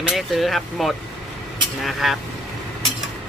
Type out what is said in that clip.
ไม่ได้ซื้อครับหมด นะครับ